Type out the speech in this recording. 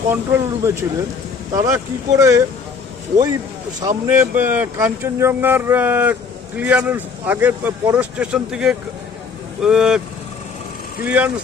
Control রুমে ছিলেন, তারা কি করে ওই সামনে কাঞ্চনজঙ্ঘার ক্লিয়ারেন্স আগের পরের স্টেশন থেকে ক্লিয়ারেন্স।